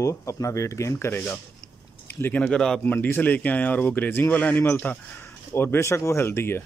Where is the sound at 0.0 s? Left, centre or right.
Left.